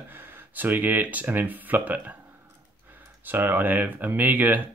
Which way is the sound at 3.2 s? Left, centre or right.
Right.